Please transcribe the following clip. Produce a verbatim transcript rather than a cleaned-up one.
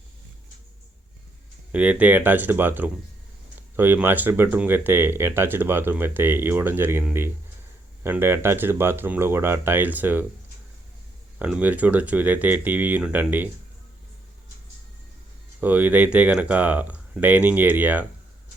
ఇదైతే attached bathroom. So ఈ master బెడ్రూమ్కి అయితే అటాచ్డ్ బాత్రూమ్ అయితే ఇవ్వడం జరిగింది. అండ్ అటాచ్డ్ బాత్రూంలో కూడా టైల్స్. అండ్ మీరు చూడొచ్చు, ఇదైతే టీవీ యూనిట్ అండి. సో ఇదైతే కనుక డైనింగ్ ఏరియా.